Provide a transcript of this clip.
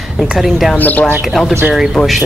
And cutting down the black elderberry bushes.